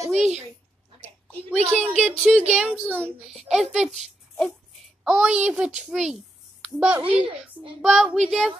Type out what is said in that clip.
We can get two games only if it's free. But we definitely.